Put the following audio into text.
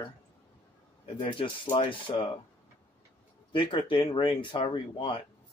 And then just slice thick or thin rings however you want.